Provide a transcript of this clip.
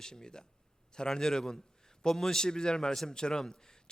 것입니다. 사랑하는 여러분, 본문 12절 말씀처럼.